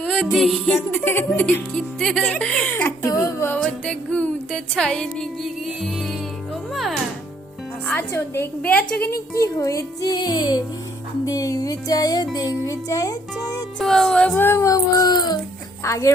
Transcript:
দেখি তো, ও বাবা, তো ঘুমটা ছাড়েনি কি? ও মা, আছো দেখবে, আছো কিনি কি হয়েছে? দেখবে চাই, দেখবে চাই, চাই বাবা বাবা। আগের।